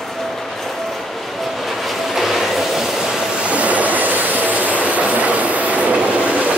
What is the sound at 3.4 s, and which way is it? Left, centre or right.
Train, right.